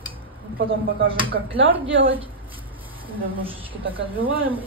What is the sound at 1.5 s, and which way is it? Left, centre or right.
Speech, right.